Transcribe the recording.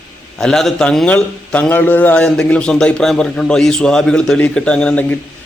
അല്ലാതെ തങ്ങൾ തങ്ങളുടേതായ എന്തെങ്കിലും സ്വന്തം അഭിപ്രായം പറഞ്ഞിട്ടുണ്ടോ? ഈ സ്വഹാബികൾ തെളിയിക്കട്ടെ അങ്ങനെ ഉണ്ടെങ്കിൽ.